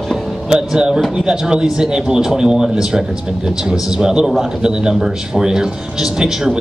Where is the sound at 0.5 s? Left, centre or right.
Centre.